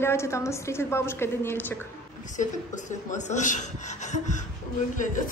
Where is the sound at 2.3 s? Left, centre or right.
Left.